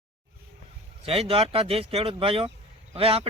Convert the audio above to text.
જય દ્વારકાધીશ ખેડૂત ભાઈઓ. હવે આપણે